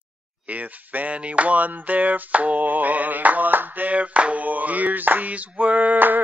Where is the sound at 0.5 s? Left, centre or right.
Right.